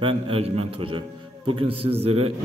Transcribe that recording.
Ben Ercüment Hoca. Bugün sizlere